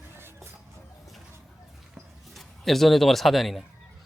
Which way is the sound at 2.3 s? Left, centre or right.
Centre.